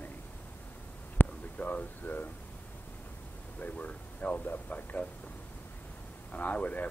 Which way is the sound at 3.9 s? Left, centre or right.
Left.